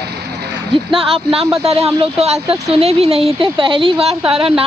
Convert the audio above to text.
जितना आप नाम बता रहे हम लोग तो आज तक सुने भी नहीं थे, पहली बार सारा नाम।